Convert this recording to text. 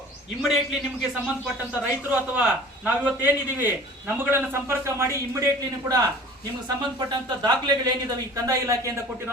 Immediately ನಿಮಗೆ ಸಂಬಂಧಪಟ್ಟಂತ ರೈತರು ಅಥವಾ ನಾವಿವತ್ತೇನಿದೀವಿ ನಮಗಳನ್ನು ಸಂಪರ್ಕ ಮಾಡಿ ಇಮ್ಮಿಡಿಯೇಟ್ಲಿ ಕೂಡ ನಿಮ್ಗೆ ಸಂಬಂಧಪಟ್ಟಂತ ದಾಖಲೆಗಳೇನಿದಾವೆ ಈ ಕಂದಾಯ ಇಲಾಖೆಯಿಂದ ಕೊಟ್ಟಿರೋ.